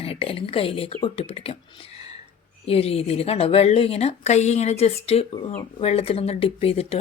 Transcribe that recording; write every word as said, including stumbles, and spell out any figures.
അല്ലെങ്കിൽ കയ്യിലേക്ക് ഒട്ടിപ്പിടിക്കും. ഈ ഒരു രീതിയിൽ കണ്ടോ, വെള്ളം ഇങ്ങനെ കൈ ഇങ്ങനെ ജസ്റ്റ് വെള്ളത്തിലൊന്ന് ഡിപ്പ് ചെയ്തിട്ട്.